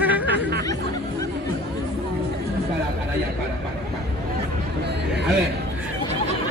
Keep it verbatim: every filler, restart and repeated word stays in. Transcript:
Para, para, ya, para, para, para. A ver.